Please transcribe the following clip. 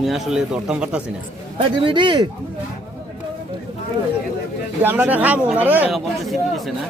আমি আসলে ধরতাম পারতাছি না। আমরা খাবো না রে। টাকা বলতেছি, দিতেছে না।